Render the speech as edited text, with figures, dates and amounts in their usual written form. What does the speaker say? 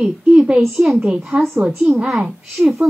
预备献给他所敬爱、侍奉。